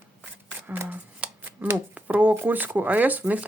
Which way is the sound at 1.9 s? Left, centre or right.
Right.